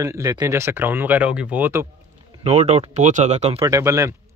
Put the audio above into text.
लेते हैं, जैसे क्राउन वगैरह होगी, वो तो नो डाउट बहुत ज़्यादा कंफर्टेबल हैं।